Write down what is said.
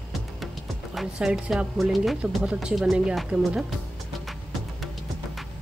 और इस साइड से आप खोलेंगे तो बहुत अच्छे बनेंगे आपके मोदक।